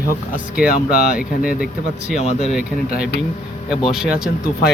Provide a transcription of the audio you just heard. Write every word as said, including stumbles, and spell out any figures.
হোক, আজকে আমরা এখানে দেখতে পাচ্ছি আমাদের এখানে ড্রাইভিং এ বসে আছেন তুফাই।